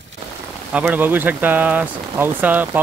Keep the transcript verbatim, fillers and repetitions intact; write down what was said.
आपण बघू शकता पावसा. पाव.